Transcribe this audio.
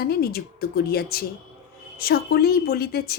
নিযুক্ত করিয়াছে। সকলেই বলিতেছে।